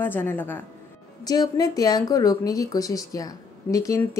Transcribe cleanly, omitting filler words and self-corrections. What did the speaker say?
जाने लगा। जो अपने त्यांग को रोकने की कोशिश किया, लेकिन।